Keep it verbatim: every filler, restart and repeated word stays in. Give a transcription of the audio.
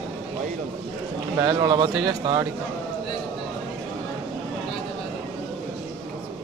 Che bello, la batteria starica.